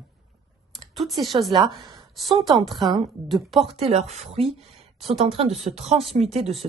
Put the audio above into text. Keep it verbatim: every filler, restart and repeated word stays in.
Toutes ces choses-là sont en train de porter leurs fruits, sont en train de se transmuter, de se